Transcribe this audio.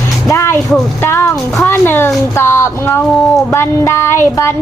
ได้ถูกต้องข้อ1ตอบงองูบันไดบัน